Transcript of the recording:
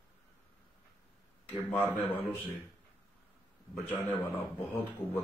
कि मारने वालों से बचाने वाला बहुत कुव्वत।